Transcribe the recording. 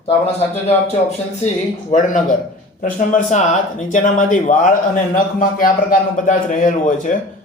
તો આપણો સાચો જવાબ છે ઓપ્શન સી, વડનગર. પ્રશ્ન નંબર 7, નીચેનામાંથી વાળ અને નખમાં કયા પ્રકારનું પદાર્થ રહેલું હોય છે?